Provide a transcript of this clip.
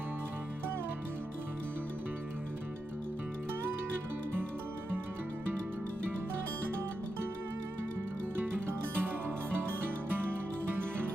(no speech)